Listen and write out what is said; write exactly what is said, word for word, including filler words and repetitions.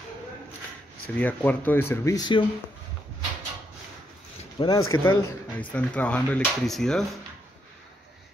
Sería cuarto de servicio. Buenas, ¿qué tal? Ahí están trabajando electricidad.